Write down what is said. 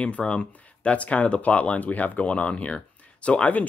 From. That's kind of the plot lines we have going on here. So I've